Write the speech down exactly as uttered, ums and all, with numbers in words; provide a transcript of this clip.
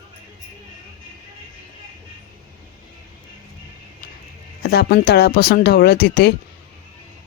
आता आपण तळापासून ढवळत इथे.